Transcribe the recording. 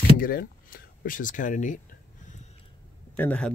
Can get in, which is kind of neat. And the head.